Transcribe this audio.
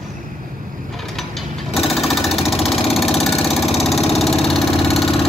(no speech)